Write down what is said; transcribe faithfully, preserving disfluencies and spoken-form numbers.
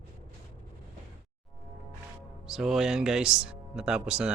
So ayan guys, natapos na.